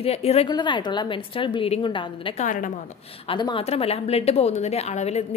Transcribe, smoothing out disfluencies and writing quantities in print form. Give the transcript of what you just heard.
Irregular ആയിട്ടുള്ള menstrual bleeding ഉണ്ടാകുന്നതിന് കാരണമാകുന്നു. അത് മാത്രമല്ല, ബ്ലഡ് പോകുന്നതിന്റെ അളവിൽ